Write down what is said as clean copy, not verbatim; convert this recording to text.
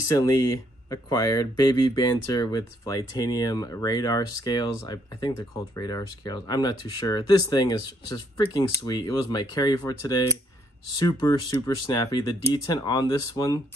Recently acquired Baby Banter with Flytanium radar scales. I think they're called radar scales. I'm not too sure. This thing is just freaking sweet. It was my carry for today. Super, super snappy. The detent on this one